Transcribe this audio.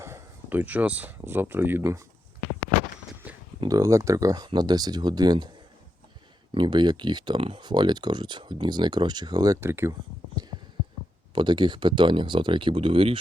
В той час завтра їду до електрика на 10 годин. Ніби як їх там хвалять, кажуть, одні з найкращих електриків. По таких питаннях завтра, які буду вирішувати.